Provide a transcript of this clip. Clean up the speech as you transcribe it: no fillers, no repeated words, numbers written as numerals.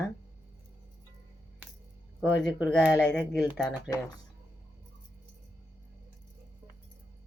కోడిచిక్కుడుకాయలు అయితే గిల్లుతాను ఫ్రెండ్స్.